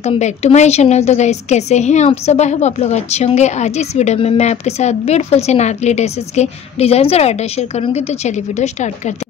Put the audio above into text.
Welcome back to my channel. तो guys कैसे हैं आप सब? I hope आप लोग अच्छे होंगे। आज इस वीडियो में मैं आपके साथ ब्यूटीफुल से अनारकली ड्रेसेस के डिज़ाइन और आइडिया शेयर करूंगी। तो चलिए वीडियो स्टार्ट करते हैं।